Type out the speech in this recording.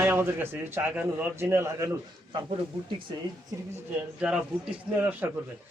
আমাদের কাছে হচ্ছে আগানুর, অরিজিনাল আগানুর। তারপরে বুটিক্স, এই থ্রি পিস যারা বুটিক্স নিয়ে ব্যবসা করবেন।